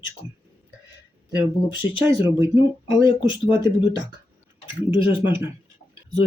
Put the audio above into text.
Треба було б ще чай зробити, ну, але я куштувати буду так. Дуже смачно. З